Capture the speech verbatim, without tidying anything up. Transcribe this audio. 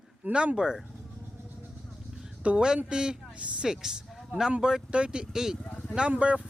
Number twenty-six, number thirty-eight, number